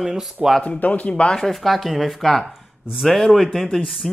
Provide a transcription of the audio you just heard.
Menos 4. Então aqui embaixo vai ficar quem? Vai ficar 0,85.